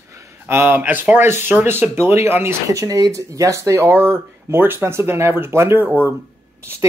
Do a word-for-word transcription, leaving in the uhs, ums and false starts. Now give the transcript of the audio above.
Um, as far as serviceability on these KitchenAids, yes, they are more expensive than an average blender or